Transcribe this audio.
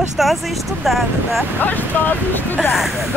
Gostosa e estudada, tá? Gostosa e estudada.